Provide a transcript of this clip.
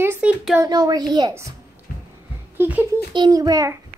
Seriously don't know where he is. He could be anywhere.